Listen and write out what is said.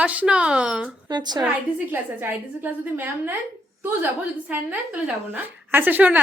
না। আচ্ছা। IDC class আছে, আইডিসি ক্লাস যদি ম্যাম নেন তো যাবো, যদি স্যার নেন তাহলে যাবো না। আচ্ছা শোন।